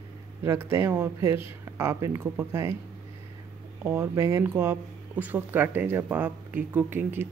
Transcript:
रख दें और फिर आप इनको पकाएं। और बैंगन को आप उस वक्त काटें जब आपकी कुकिंग की।